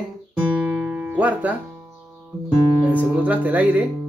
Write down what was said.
Cuarta, en el segundo traste el aire.